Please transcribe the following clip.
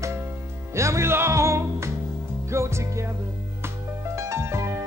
And we'll all go together.